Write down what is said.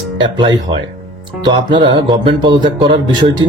Apply হয়। তো আপনারা গভর্নমেন্ট পদত্যাগ করার বিষয়টি।